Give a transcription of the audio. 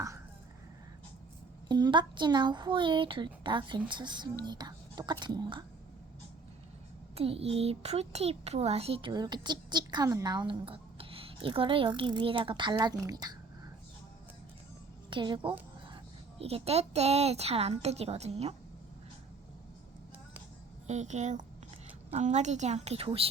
은박지나 호일 둘 다 괜찮습니다. 똑같은 건가? 이 풀테이프 아시죠? 이렇게 찍찍하면 나오는 것. 이거를 여기 위에다가 발라줍니다. 그리고 이게 뗄 때 잘 안 떼지거든요. 이게 망가지지 않게 조심.